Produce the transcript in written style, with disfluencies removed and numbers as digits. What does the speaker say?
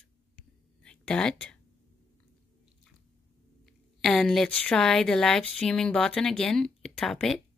Like that. And let's try the live streaming button again. You tap it.